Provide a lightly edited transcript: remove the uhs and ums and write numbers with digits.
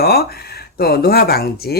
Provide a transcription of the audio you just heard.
또 노화 방지.